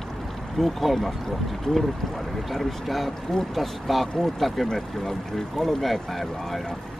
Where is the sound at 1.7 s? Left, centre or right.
Centre.